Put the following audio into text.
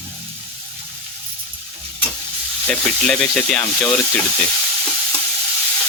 त्या पिठल्यापेक्षा ती आमच्यावरच चिडते.